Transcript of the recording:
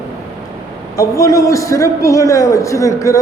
அவ்வளவு சிறப்புகளை வச்சிருக்கிற.